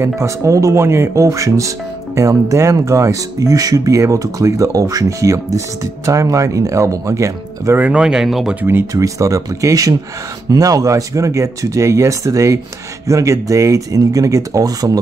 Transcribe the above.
Pass all the OneUI options, and then guys, you should be able to click the option here. This is the timeline in album. Again, very annoying, I know, but you need to restart the application. Now guys, you're gonna get today, yesterday, you're gonna get date, and you're gonna get also some